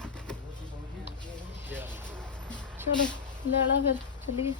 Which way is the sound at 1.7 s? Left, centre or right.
Centre.